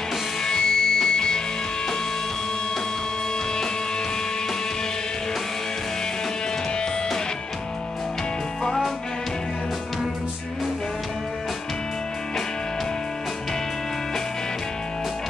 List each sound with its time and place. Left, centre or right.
0.4 s music: centre
8.6 s music: centre